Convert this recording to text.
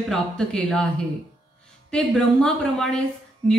प्राप्त केला आहे. ते ब्रह्माप्रमाणेच.